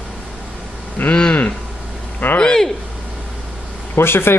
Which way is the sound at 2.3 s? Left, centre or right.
Left.